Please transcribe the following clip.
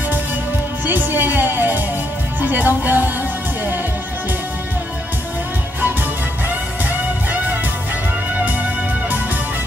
谢谢，谢谢东哥，谢谢，谢谢。